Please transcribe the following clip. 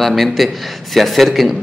Se acerquen.